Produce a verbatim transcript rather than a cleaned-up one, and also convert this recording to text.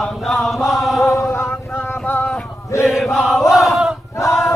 Nama, nama, di bawah.